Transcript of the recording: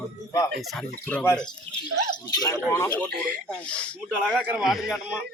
வா. பாரு. போனா போட்டு விடு. மூட்டை அழகா இருக்கிற வாட்டம் காட்டுமா.